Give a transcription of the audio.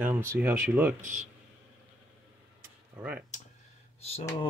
Down and see how she looks. All right. So